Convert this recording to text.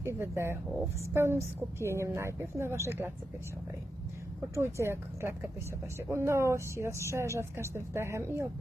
I wydechów z pełnym skupieniem najpierw na Waszej klatce piersiowej. Poczujcie, jak klatka piersiowa się unosi, rozszerza z każdym wdechem i